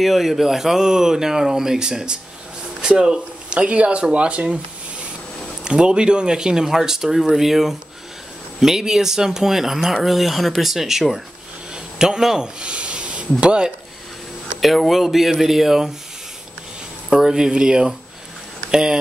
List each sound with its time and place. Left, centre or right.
0.0 s speech: centre; by 4.6 s right
5.6 s speech: right
11.7 s vehicle: centre
12.4 s a sound: right
13.4 s speech: right
14.9 s speech: centre
17.1 s speech: centre